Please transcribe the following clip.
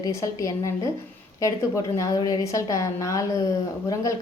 Result என்னன்னு எடுத்து போட்டிருந்தேன். அதோடைய ரிசல்ட் 4 உரங்கள்.